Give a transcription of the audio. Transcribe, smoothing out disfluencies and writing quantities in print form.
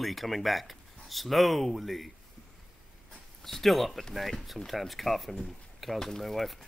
Coming back. Slowly. Still up at night, sometimes coughing and causing my wife.